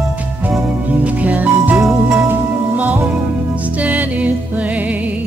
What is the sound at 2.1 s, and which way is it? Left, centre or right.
Music, right.